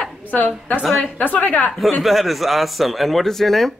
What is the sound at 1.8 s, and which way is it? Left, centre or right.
A woman's voice, centre.